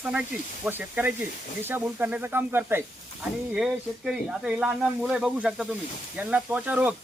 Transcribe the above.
शासनाची व शेतकऱ्याची दिशाभूल करण्याचं काम करतायत. आणि हे शेतकरी आता हे लहान लहान मुलं बघू शकता तुम्ही, यांना त्वचा रोग.